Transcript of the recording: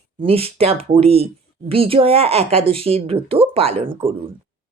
নিষ্ঠা ভরে বিজয়া একাদশীর ব্রত পালন করুন।